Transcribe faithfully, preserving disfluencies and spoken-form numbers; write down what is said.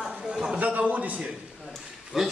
Da, dar unde se? Deci.